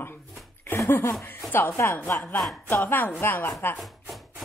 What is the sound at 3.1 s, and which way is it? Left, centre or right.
Speech, left.